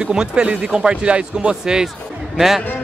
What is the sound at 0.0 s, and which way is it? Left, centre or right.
A man's voice, centre.